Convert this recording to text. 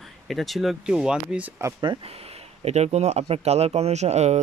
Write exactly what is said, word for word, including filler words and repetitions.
এটা ছিল একটি ওয়ান পিস আপনার, এটার কোনো আপনার কালার কম্বিনেশন।